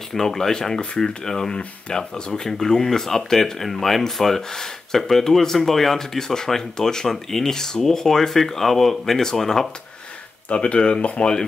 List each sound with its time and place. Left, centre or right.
0.1 s speech: centre
10.5 s speech: left